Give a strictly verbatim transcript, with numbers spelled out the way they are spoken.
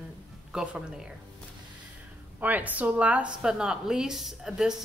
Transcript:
Go from there. All right, so last but not least, this